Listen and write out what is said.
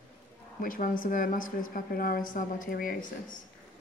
Which runs to the musculus papillaris subarteriosus.